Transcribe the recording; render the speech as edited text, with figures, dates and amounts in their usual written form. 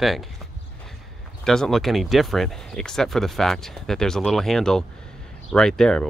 Thing. Doesn't look any different except for the fact that there's a little handle right there. But